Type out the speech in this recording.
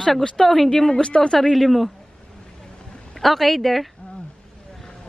Siya gusto o hindi mo gusto ang sarili mo? Okay, there.